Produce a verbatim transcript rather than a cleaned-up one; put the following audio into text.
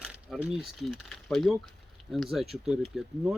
Армійський пайок Н З чотириста п'ятдесят.